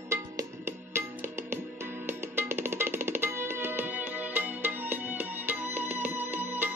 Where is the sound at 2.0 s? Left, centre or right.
Right.